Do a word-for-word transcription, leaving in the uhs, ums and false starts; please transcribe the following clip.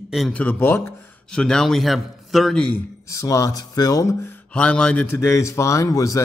into the book. So now we have thirty slots filled. Highlighted today's find was that.